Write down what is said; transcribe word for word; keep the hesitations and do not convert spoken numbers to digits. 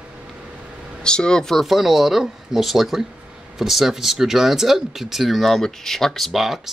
So for our final auto, most likely, for the San Francisco Giants, and continuing on with Chuck's box.